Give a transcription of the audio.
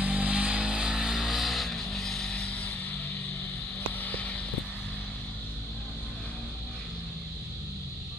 (no speech)